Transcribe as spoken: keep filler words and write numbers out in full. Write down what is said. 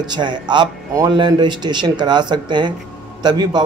अच्छा है। आप ऑनलाइन रजिस्ट्रेशन करा सकते हैं, तभी बाबा।